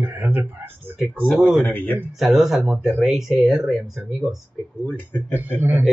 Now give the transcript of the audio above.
Qué cool. Saludos al Monterrey CR, a mis amigos. Qué cool.